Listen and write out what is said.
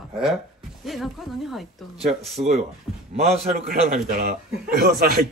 え？え、中何入っとんの？じゃ、すごいわ。マーシャルから何から予算入っ